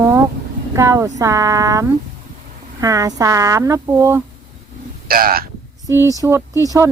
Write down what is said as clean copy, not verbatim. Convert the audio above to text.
6 93 53 เนาะปู จ้า สี่ชุดที่ชน